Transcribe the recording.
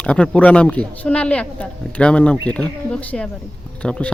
আপনার পুরা নাম কি? সোনালী আক্তার। গ্রামের নাম কি এটা? বক্সিয়াবাড়ি। আচ্ছা, আপনার।